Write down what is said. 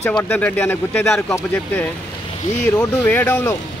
హర్షవర్ధన్ రెడ్డి అనే గుత్తేదారుకు అప్పచెప్తే ఈ రోడ్డు వేయడంలో